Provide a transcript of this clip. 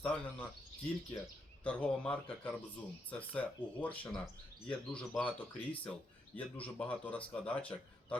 Представлена тільки торгова марка Карбзум. Це все Угорщина, є дуже багато крісел, є дуже багато розкладачок.